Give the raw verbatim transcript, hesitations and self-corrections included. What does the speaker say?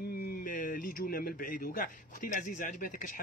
اللي يجونا من البعيد وكاع. أختي العزيزة، عجبتك؟